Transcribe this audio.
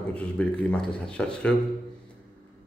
Ucuz bir qiymətlə satışa çıxıb.